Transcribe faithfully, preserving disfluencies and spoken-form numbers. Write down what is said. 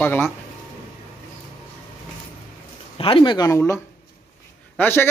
பார்க்கலாம். யாருமே காணோம் உள்ள. ராஜசேகர்.